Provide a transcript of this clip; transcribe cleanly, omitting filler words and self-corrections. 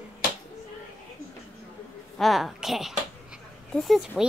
Okay. This is weird.